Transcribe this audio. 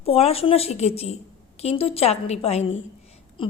পড়াশোনা শিখেছি, কিন্তু চাকরি পাইনি।